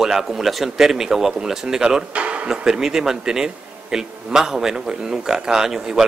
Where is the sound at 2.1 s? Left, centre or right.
Right.